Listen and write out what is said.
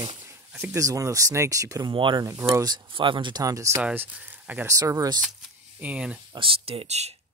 I think this is one of those snakes you put in water and it grows 500 times its size. I got a Cerberus and a Stitch.